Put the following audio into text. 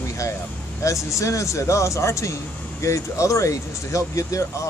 We have. That's incentives that us, our team, gave to other agents to help get their